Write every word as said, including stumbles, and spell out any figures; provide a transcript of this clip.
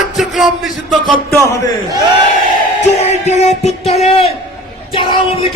কার্যক্রম নিষিদ্ধ করতে হবে। জুলাই গণঅভ্যুত্থানে যারা আওয়ামী লীগের।